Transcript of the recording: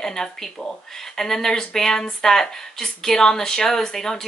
enough people. And then there's bands that just get on the shows. They don't do